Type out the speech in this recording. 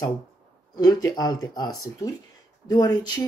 Sau multe alte asset-uri, deoarece